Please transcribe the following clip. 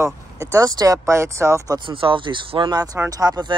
It does stay up by itself, but since all of these floor mats are on top of it,